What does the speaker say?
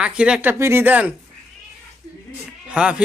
আখির একটা পিড়ি দেন। হ্যাঁ।